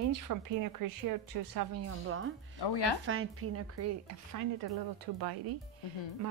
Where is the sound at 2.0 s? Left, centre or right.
Right.